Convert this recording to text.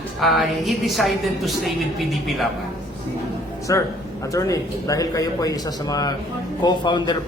He decided to stay with PDP Laban. Sir, Attorney, dahil kayo po ay isa sa mga co-founder.